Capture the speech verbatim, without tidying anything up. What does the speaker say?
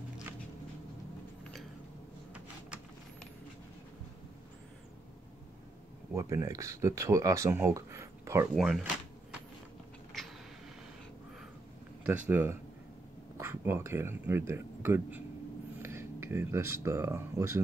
Weapon X, the Toy Awesome Hulk Part one. That's the, okay, right there. Good. Okay, that's the, what's his